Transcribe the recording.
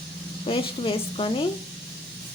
Paste వేసుకొని.